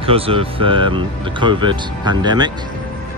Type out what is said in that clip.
Because of the COVID pandemic.